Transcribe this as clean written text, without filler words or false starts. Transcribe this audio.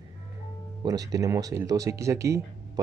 Bueno, si tenemos el 2x aquí,